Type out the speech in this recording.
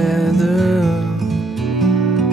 Together.